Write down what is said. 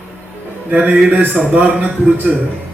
ഞാൻ ഈയിടെ സർദാറിനെ കുറിച്ച്